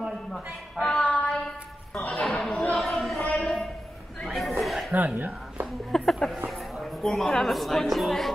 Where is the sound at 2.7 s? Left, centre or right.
Centre.